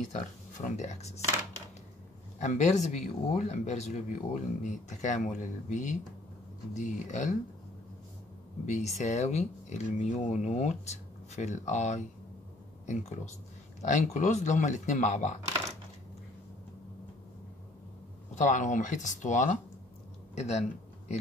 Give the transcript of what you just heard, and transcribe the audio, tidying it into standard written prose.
From the axis. Ampere's law بيقول ان تكامل ال B dl بيساوي ال mu naught في ال I enclosed. ال I enclosed اللي هما الاتنين مع بعض، وطبعا هو محيط اسطوانة، إذا.